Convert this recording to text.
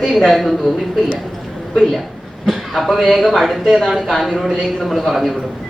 ഉണ്ടായിരുന്നു തോന്നുന്നു, ഇപ്പില്ല. അപ്പൊ വേഗം അടുത്തേതാണ് കാഞ്ഞിരോടിലേക്ക് നമ്മൾ പറഞ്ഞു വിടും.